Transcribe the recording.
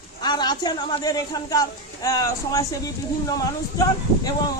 আর আছেন আমাদের এখানকার সমাজসেবী বিভিন্ন মানুষজন এবং।